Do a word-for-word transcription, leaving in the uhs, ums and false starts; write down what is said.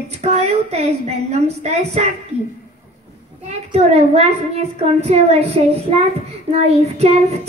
W przedszkolu też będą starszaki. Te, które właśnie skończyły sześć lat, no i w czerwcu.